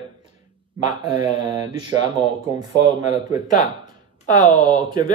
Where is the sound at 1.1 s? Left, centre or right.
Centre.